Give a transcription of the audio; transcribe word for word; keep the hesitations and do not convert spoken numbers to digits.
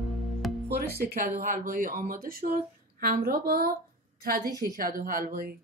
خورشت کدو حلوایی آماده شد همراه با ته‌دیگ کدو حلوایی.